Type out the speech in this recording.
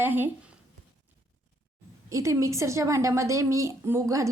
आहे. इथे मिक्सरच्या भांड्यामध्ये मी मूग घालून.